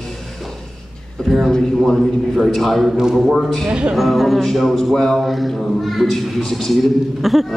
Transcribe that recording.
Apparently he wanted me to be very tired and overworked on the show as well, which he succeeded.